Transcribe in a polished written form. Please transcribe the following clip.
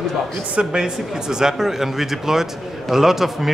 It's a basic, it's a zapper, and we deployed a lot of